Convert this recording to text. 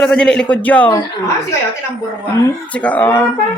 Sa dili likod yo. Ah, sige, kayo, tinambor ko. Sika, oh.